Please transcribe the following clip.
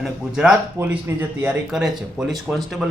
અને ગુજરાત પોલીસની જે તૈયારી કરે છે, પોલીસ કોન્સ્ટેબલ.